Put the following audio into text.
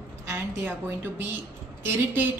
And they are going to be irritated.